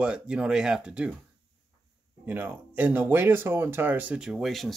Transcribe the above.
What, you know, they have to do. You know, and the way this whole entire situation